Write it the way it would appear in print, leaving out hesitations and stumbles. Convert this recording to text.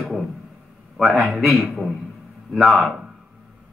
وأهليكم نار.